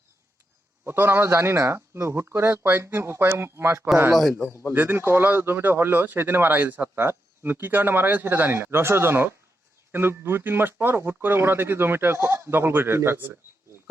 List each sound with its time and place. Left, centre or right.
0.9 s speech: right
4.1 s speech: centre
4.7 s speech: right